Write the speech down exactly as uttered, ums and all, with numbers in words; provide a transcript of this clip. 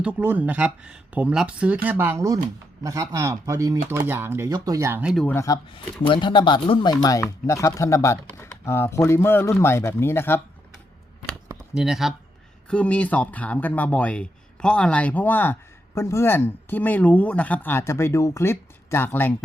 ทุกรุ่นนะครับ ผมรับซื้อแค่บางรุ่นนะครับอ่าพอดีมีตัวอย่างเดี๋ยวยกตัวอย่างให้ดูนะครับ เหมือนธนบัตรรุ่นใหม่ๆนะครับ ธนบัตรโพลิเมอร์รุ่นใหม่แบบนี้นะครับ นี่นะครับ คือมีสอบถามกันมาบ่อย เพราะอะไรเพราะว่าเพื่อนๆที่ไม่รู้นะครับ อาจจะไปดูคลิปจากแหล่ง